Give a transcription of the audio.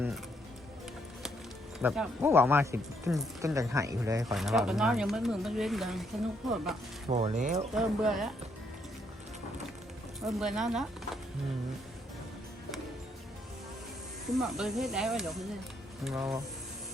แบบ โอ้ เว้ามาสิจนอยากไห้พู้นเลยข่อยนะ เจ้าก็นอนอยู่มืดมื้อมืดเว็น สนุกโพดบ่ บ่แล้ว เริ่มเบื่อแล้ว เริ่มเบื่อนอนแล้ว คุณหมอบ่ได้เฮ็ดได้ว่าเดี๋ยวคุณเลย บ่